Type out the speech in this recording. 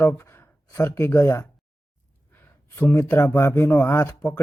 તરફ સરકી ગયા. સુમિત્રા ભાભીનો હાથ પકડી.